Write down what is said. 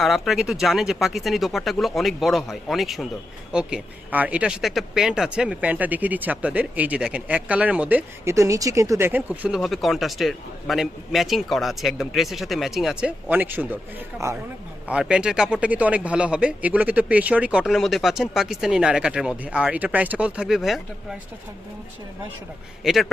আর আপনারা কিন্তু জানেন যে পাকিস্তানি দোপাট্টাগুলো অনেক বড় হয়, অনেক সুন্দর। ওকে, আর এটার সাথে একটা প্যান্ট আছে, আমি প্যান্টটা দেখিয়ে দিচ্ছি আপনাদের। এই যে দেখেন এক কালারের মধ্যে, কিন্তু নিচে কিন্তু দেখেন খুব সুন্দরভাবে কন্ট্রাস্টের মানে ম্যাচিং করা আছে, একদম ড্রেসের সাথে ম্যাচিং আছে, অনেক সুন্দর। আর প্যান্টের কাপড়টা কিন্তু অনেক ভালো হবে। এগুলো কিন্তু পেশোয়ারি কটনের মধ্যে পাচ্ছেন, পাকিস্তানি নায়রা কাটের মধ্যে। আর এটার প্রাইসটা কত থাকবে ভাইয়া? এটা প্রাইসটা থাকবে হচ্ছে 2200 টাকা। এটার।